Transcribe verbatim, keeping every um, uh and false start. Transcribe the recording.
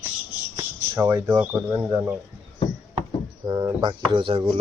সবাই দোয়া করবেন যেন বাকি রোজাগুলো।